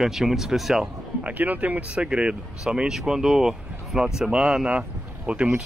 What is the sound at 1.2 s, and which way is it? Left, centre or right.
Speech, right.